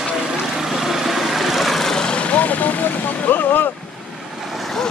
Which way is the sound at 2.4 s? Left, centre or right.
Left.